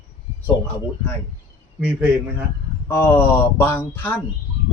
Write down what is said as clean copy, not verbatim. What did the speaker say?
ส่งอาวุธให้ มีเพลงไหมฮะ บางท่าน